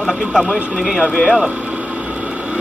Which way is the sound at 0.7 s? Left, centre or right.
Centre.